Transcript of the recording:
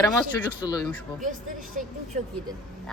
Yaramaz çocuk suluymuş bu. Gösteriş şeklin çok iyiydi.